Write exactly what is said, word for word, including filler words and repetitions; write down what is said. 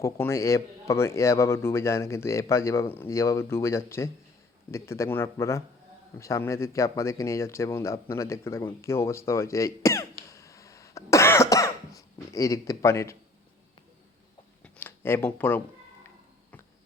কখনোই এভাবে এভাবে ডুবে যায় না, কিন্তু এপার যেভাবে যেভাবে ডুবে যাচ্ছে দেখতে থাকুন আপনারা। সামনের দিকে আপনাদেরকে নিয়ে যাচ্ছে এবং আপনারা দেখতে থাকুন কী অবস্থা হয়েছে এই এই দিক দিয়ে পানির। এবং।